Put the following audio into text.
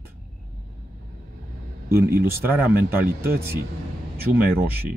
În ilustrarea mentalității Ciumei Roșii.